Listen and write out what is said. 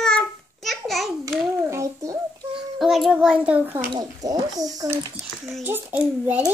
I think I'm going to come like this. Just a ready.